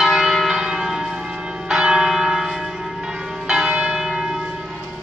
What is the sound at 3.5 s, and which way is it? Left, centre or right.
Church bell, centre.